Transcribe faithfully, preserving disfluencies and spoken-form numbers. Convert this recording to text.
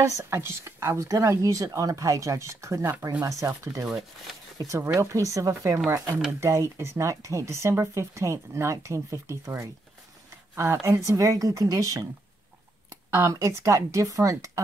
I just, I was gonna use it on a page. I just could not bring myself to do it. It's a real piece of ephemera, and the date is nineteen, December fifteenth, nineteen fifty-three. Uh, and it's in very good condition. Um, it's got different...